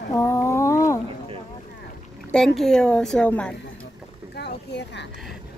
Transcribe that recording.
อ๋อ Thank you so much. ก็โอเคค่ะ